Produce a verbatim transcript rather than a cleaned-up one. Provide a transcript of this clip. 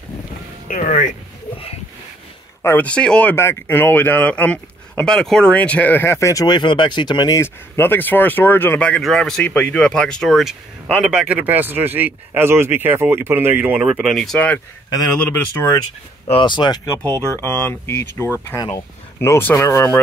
All right. All right, with the seat all the way back and all the way down, I'm, I'm about a quarter inch, half inch away from the back seat to my knees. Nothing as far as storage on the back of the driver's seat, but you do have pocket storage on the back of the passenger seat. As always, be careful what you put in there. You don't want to rip it on each side. And then a little bit of storage uh, slash cup holder on each door panel. No center armrest.